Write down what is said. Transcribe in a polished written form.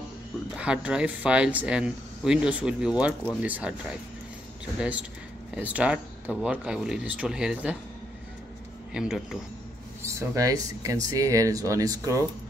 Hard drive files and Windows will be work on this hard drive. So let's start the work. I will install here is the M.2. So guys, you can see here is one screw.